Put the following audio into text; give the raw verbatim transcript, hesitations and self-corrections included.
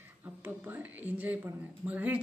அப்பப்போ என்ஜாய் பண்ணுங்கள், மகிழ்ச்சி.